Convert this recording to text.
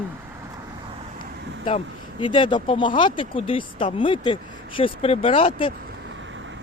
Там іде допомагати кудись там мити, щось прибирати.